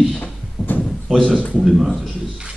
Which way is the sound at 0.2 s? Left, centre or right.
Left.